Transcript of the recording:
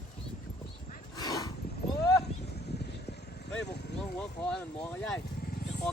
เฮ้ยบอกหัวคออันนั้นหมอก็ย่ายจะคอ